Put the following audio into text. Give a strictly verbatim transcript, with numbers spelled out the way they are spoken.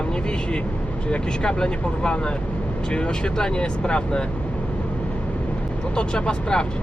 Nie wisi, czy jakieś kable nieporwane, czy oświetlenie jest sprawne. No to trzeba sprawdzić.